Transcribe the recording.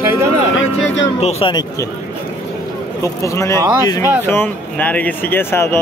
92. 9 million 200 ming so'm narigisiga savdo.